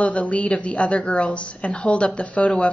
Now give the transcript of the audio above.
The lead of the other girls and hold up the photo of.